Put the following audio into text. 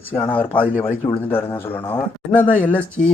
ஆனால் அவர் பாதியிலே வலிக்கு விழுந்துட்டாருன்னு தான் சொல்லணும். என்னதான் எல்எஸ்ஜி